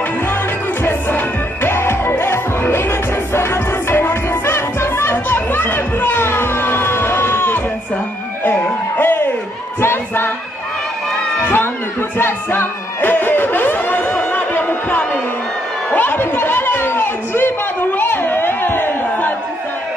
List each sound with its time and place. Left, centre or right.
0.8 s music: left
3.9 s music: left
9.0 s music: left
9.8 s choir: left
11.4 s a sound: left
12.2 s music: left
15.9 s a sound: left